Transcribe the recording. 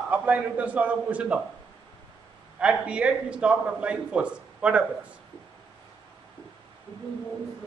Apply Newton's law of motion now. At T8, he stopped applying force. What happens? It will move.